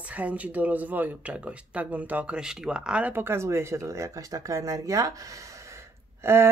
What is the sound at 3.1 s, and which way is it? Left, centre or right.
Speech, right.